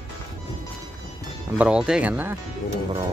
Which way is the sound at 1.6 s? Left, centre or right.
Centre.